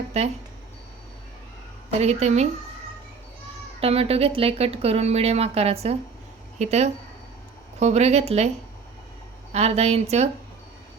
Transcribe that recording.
शकताय. तर इथं मी टोमॅटो घेतलं आहे कट करून मिडियम आकाराचं. इथं खोबरं घेतलं आहे अर्धा इंच.